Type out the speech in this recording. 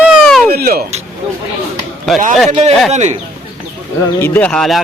ഇത്.